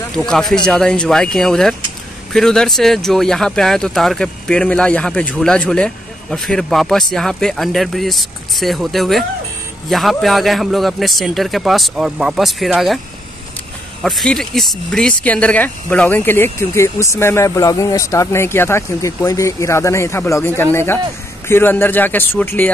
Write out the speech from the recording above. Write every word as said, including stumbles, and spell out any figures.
तो काफ़ी ज़्यादा इंजॉय किए उधर। फिर उधर से जो यहाँ पे आए तो तार के पेड़ मिला, यहाँ पे झूला झूले और फिर वापस यहाँ पे अंडर ब्रिज से होते हुए यहाँ पे आ गए हम लोग अपने सेंटर के पास और वापस फिर आ गए। और फिर इस ब्रिज के अंदर गए ब्लॉगिंग के लिए, क्योंकि उस समय मैं ब्लॉगिंग स्टार्ट नहीं किया था क्योंकि कोई भी इरादा नहीं था ब्लॉगिंग करने का। फिर अंदर जाके शूट लिया।